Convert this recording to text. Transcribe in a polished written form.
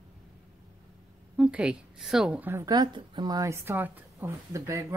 Okay, so I've got my start of the background.